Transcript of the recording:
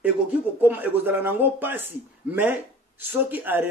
Ekoki kokoma, ekozala nango pasi, mais soki.